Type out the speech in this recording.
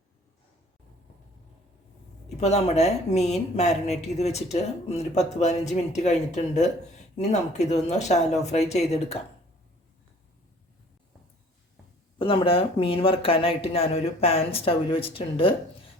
ഇപ്പോൾ നമ്മുടെ മീൻ മാരിനേറ്റ് ചെയ്ത് വെച്ചിട്ട് ഒരു 10-15 മിനിറ്റ് കഴിഞ്ഞിട്ടുണ്ട്. ഇനി നമുക്കിതൊന്ന് ഷാലോ ഫ്രൈ ചെയ്തെടുക്കാം. ഇപ്പോൾ നമ്മുടെ മീൻ വറുക്കാനായിട്ട് ഞാനൊരു പാൻ സ്റ്റൗവിൽ വെച്ചിട്ടുണ്ട്.